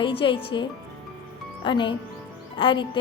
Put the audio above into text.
થઈ જાય છે અને આ રીતે.